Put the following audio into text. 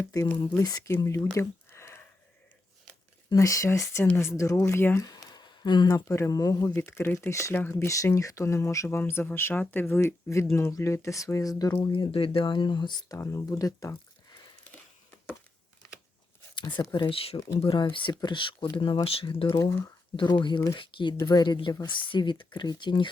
Тим близьким людям. На щастя, на здоров'я, на перемогу, відкритий шлях. Більше ніхто не може вам заважати. Ви відновлюєте своє здоров'я до ідеального стану. Буде так. Заперечую, убираю всі перешкоди на ваших дорогах. Дороги легкі, двері для вас всі відкриті. Ніхто